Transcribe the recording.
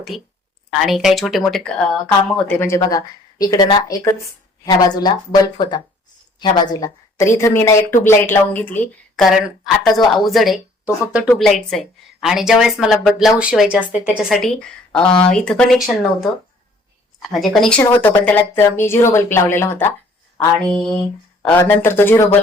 होती आणि काही छोटे मोठे काम होते. म्हणजे बघा, इकडं ना एकच ह्या बाजूला बल्ब होता ह्या बाजूला, तर इथं मी ना एक ट्यूबलाईट लावून घेतली, कारण आता जो उजड आहे तो फक्त ट्यूबलाईटचा आहे. आणि ज्यावेळेस मला ब्लाऊज शिवायचे असते त्याच्यासाठी इथं कनेक्शन नव्हतं, म्हणजे कनेक्शन होतं पण त्याला मी झिरो बल्ब लावलेला होता आणि नंतर तो झिरो बल्ब.